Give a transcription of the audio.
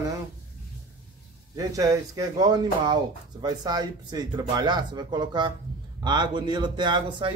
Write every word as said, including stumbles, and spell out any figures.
Não. Gente, é, isso aqui é igual animal. Você vai sair pra você ir trabalhar, você vai colocar água nele até a água sair.